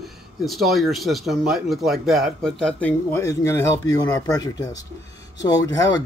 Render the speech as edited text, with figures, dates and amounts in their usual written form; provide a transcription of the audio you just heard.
Install your system might look like that, but that thing isn't going to help you in our pressure test. So to have a